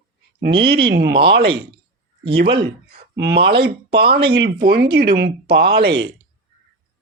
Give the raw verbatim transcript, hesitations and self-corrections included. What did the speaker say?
நீரின் மாலை, இவள் மலைப்பானையில் பொங்கிடும் பாலே.